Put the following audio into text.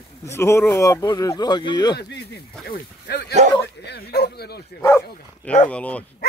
Zorova, Bože dragi, jo. Evo ga loj.